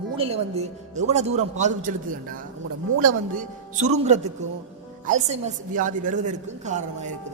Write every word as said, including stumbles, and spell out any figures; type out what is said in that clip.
மூளையில் வந்து எவ்வளோ தூரம் பாதிப்பு செலுத்துதுண்டா, உங்களோட மூளை வந்து சுருங்குறதுக்கும் அல்சைமர்ஸ் வியாதி வருவதற்கும் காரணமாக இருக்குது.